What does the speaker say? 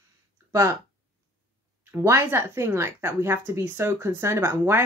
But why is that thing like that we have to be so concerned about? And why